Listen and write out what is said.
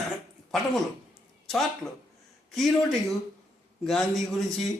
పటములు, చార్ట్లు, కీనోటింగ్ గాంధీ గురించి.